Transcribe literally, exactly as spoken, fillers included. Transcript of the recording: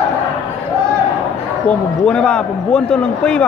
ពងប្រាំបួនទេបាទប្រាំបួនទល់នឹងពីរបាទ។